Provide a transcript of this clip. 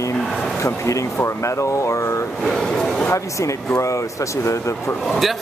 Competing for a medal, or have you seen it grow, especially the?